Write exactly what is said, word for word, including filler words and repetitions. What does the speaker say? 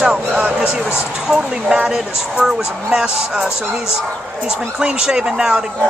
Because uh, he was totally matted, his fur was a mess, uh, so he's he's been clean shaven now to